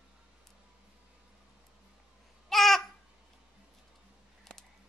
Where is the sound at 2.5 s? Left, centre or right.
Centre.